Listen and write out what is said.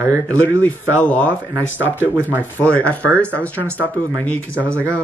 It literally fell off and I stopped it with my foot. At first, I was trying to stop it with my knee because I was like, oh,